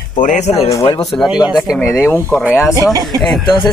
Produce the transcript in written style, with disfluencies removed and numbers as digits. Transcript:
Por eso le devuelvo su látigo antes que me dé un correazo. Entonces.